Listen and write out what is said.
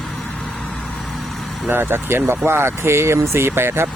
น่าจะเขียนบอกว่า KM48 ครับ